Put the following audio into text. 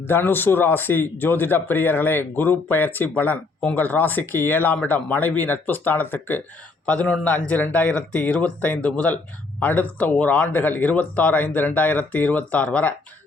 தனுசு ராசி ஜோதிட பிரியர்களே, குரு பயிற்சி பலன். உங்கள் ராசிக்கு 7ஆம் இடம் மனைவி நட்பு ஸ்தானத்துக்கு 11/5/2025 முதல் அடுத்த ஓர் ஆண்டுகள் 26/5/2026 வரை.